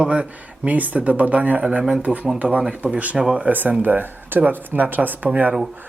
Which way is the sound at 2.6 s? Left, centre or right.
Centre.